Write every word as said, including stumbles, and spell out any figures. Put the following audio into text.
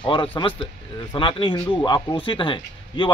और समस्त सनातनी हिंदू आक्रोशित हैं। ये।